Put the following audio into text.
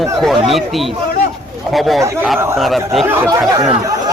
নীতি খবর আপনারা দেখতে থাকুন।